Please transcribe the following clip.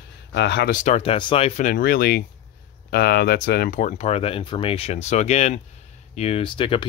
How to start that siphon, and really that's an important part of that information. So again, you stick a